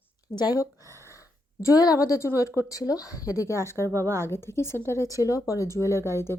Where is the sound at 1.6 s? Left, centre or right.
Left.